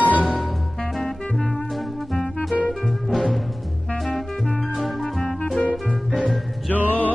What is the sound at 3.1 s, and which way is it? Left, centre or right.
Timpani, centre.